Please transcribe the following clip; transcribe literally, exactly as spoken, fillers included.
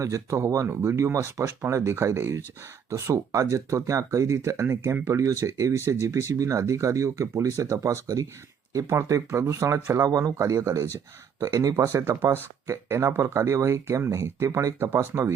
જથ્થો હોવાનું વિડીયોમાં સ્પષ્ટપણે દેખાઈ રહ્યું છે. તો શું આ જથ્થો ત્યાં કઈ રીતે અને કેમ પડ્યો છે એ વિશે જીપીસીબીના અધિકારીઓ કે પોલીસે તપાસ કરી? એ પણ તો એક પ્રદૂષણ જ ફેલાવવાનું કાર્ય કરે છે, તો એની પાસે તપાસ કે એના પર કાર્યવાહી કેમ નહીં? તે પણ એક તપાસનો.